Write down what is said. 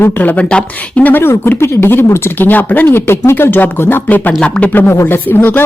ரெலவெண்டா இந்த மாதிரி ஒரு குறிப்பிட்ட டிகிரி முடிச்சிருக்கீங்க அப்படின்னா நீங்க டெக்னிக்கல் ஜாப்க்கு வந்து அப்ளை பண்ணலாம். டிப்ளமோ ஹோல்டர்ஸ் இவங்களுக்கு.